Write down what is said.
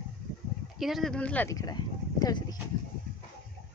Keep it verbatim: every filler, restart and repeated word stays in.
इधर से धुंधला दिख रहा है, इधर से दिखेगा।